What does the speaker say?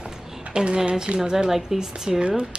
And then she knows I like these two.